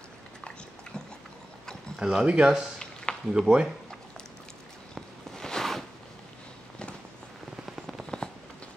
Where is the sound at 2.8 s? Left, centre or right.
Centre.